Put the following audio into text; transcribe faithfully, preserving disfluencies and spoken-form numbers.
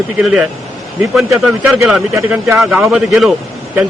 केलेली आहे. मी पण त्याचा विचार केला. मी त्या ठिकाणी त्या गावामध्ये गेलो. त्यांच्या.